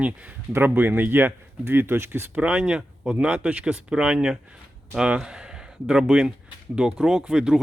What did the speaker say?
Драбини. Є дві точки спирання, одна точка спирання драбин до крокви, друга.